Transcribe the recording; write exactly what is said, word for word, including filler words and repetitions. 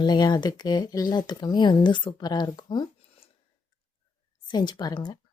இல்லையா, அதுக்கு எல்லாத்துக்குமே வந்து சூப்பராக இருக்கும். செஞ்சு பாருங்கள்.